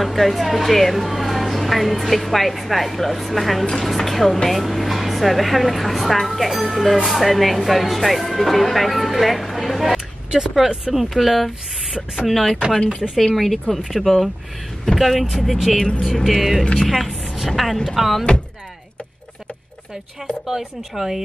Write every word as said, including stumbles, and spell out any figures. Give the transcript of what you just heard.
Go to the gym and lift weights without gloves. My hands just kill me. So we're having a Costa, getting the gloves and then going straight to the gym basically. Just brought some gloves, some Nike ones, they seem really comfortable. We're going to the gym to do chest and arms today. So, so chest, bis and tris.